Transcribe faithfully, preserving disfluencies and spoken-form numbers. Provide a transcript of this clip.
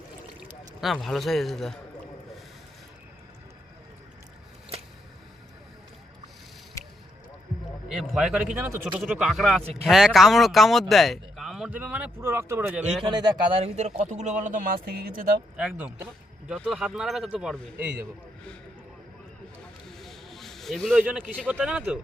না ভালো সাইজ আছে দা। এ ভয় করে কি জানো তো, ছোট ছোট কাঁকড়া আছে। হ্যাঁ, কামড় কামড় দেয়। কামড় দেবে মানে পুরো রক্ত বেরোয় যাবে। এইখানে দেখ কাদার ভিতরে কতগুলো বলো তো মাছ থেকে গেছে দাও। একদম, যত হাত নাড়াবে তত বাড়বে। এই দেখো। এগুলো ওই জন্য কৃষি করতে জানো তো।